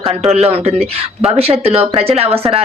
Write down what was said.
కంట్రోల్లో ఉంటుంది. భవిష్యత్తులో ప్రజల అవసరాలు.